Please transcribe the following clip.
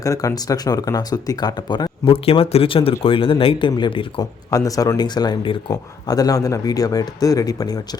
இருக்கிற கன்ஸ்ட்ரக்ஷன் ஒர்க்கை நான் சுற்றி காட்ட போகிறேன். முக்கியமாக திருச்செந்தூர் கோயில் வந்து நைட் டைமில் எப்படி இருக்கும், அந்த சரௌண்டிங்ஸ் எல்லாம் எப்படி இருக்கும், அதெல்லாம் வந்து நான் வீடியோவை எடுத்து ரெடி பண்ணி வச்சிருக்கேன்.